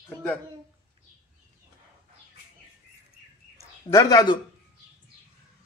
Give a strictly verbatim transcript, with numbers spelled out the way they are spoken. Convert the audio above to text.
धर धर दादू.